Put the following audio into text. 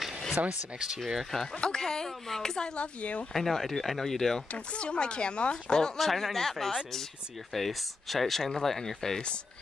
So I'm going to sit next to you, Erica. Okay, because I love you. I know, I do. I know you do. Don't steal my camera. I don't love you that much. Shine it on your face. Maybe we can see your face. Shine the light on your face.